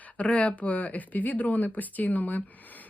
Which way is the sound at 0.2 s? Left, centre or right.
Left.